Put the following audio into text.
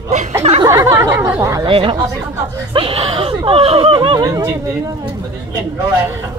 ว่าแล้ว เรื่องจริงที่ไม่ได้ เห็นด้วยค่ะ